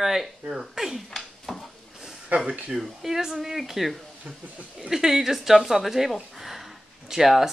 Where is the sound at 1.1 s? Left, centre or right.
Centre.